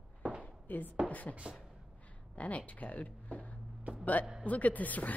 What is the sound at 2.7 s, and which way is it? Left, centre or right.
A woman's voice, left.